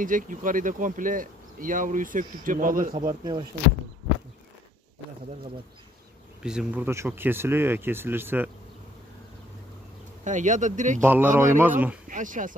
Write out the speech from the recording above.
Yukarıyı da komple yavruyu söktükçe Bunlar da balı kabartmaya başlamış. Ne kadar kabartmış. Bizim burada çok kesiliyor ya, kesilirse Ha, ya da direkt ballar oymaz mı? Aşağı.